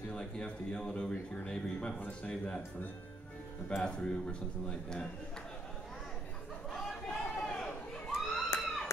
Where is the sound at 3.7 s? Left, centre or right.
Left.